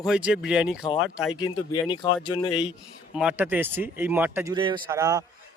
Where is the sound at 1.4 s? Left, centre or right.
Centre.